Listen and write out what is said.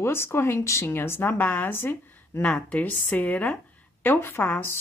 Duas correntinhas na base, na terceira, eu faço.